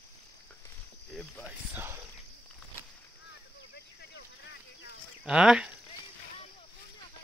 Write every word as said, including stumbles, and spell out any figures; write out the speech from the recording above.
ए भाई साहब, हाँ।